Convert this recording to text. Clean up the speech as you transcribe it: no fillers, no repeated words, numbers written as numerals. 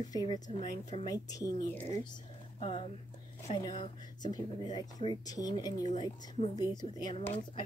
Favorites of mine from my teen years. I know some people be like, you were a teen and you liked movies with animals. I